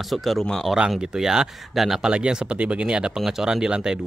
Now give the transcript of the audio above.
Masuk ke rumah orang gitu ya. Dan apalagi yang seperti begini ada pengecoran di lantai 2.